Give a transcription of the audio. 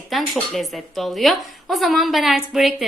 Çok lezzetli oluyor. O zaman ben artık börekleri